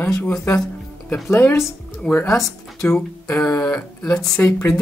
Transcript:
Was that the players were asked to, let's say, predict.